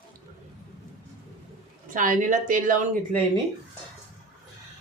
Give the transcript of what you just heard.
चाळणीला तेल लावून घेतलं आहे मी.